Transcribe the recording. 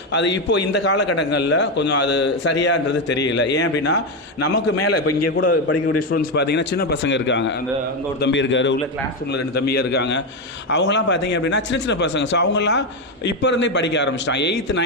அது இப்போது இந்த காலகட்டங்களில் கொஞ்சம் அது சரியான்றது தெரியல. ஏன் அப்படின்னா நமக்கு மேலே இப்போ இங்கே கூட படிக்கக்கூடிய ஸ்டூடெண்ட்ஸ் பார்த்தீங்கன்னா சின்ன பசங்க இருக்காங்க. அங்கே ஒரு தம்பி இருக்கார், உள்ள கிளாஸ் ரூமில் ரெண்டு தம்பியாக இருக்காங்க. அவங்களாம் பார்த்தீங்க அப்படின்னா சின்ன சின்ன பசங்க. ஸோ அவங்களாம் இப்போ இருந்தே படிக்க ஆரம்பிச்சிட்டாங்க. 8th.